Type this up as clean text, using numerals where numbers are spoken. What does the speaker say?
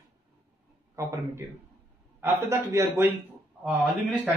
Copper material. After that we are going aluminum.